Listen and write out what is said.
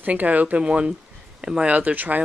I think I opened one in my other try.